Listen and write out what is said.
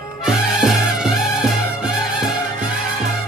(no speech)